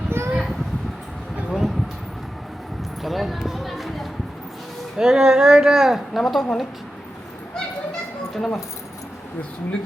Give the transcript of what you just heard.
এখন চলো, এইটা নামা তো অনেক, এটা নামা। চুলে।